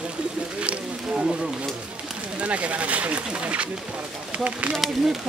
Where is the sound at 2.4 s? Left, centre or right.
Right.